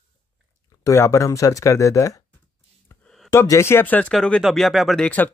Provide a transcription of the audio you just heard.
तो यहाँ पर हम सर्च कर देते हैं। तो अब जैसे ही आप सर्च करोगे तो अभी आप यहाँ पर देख सकते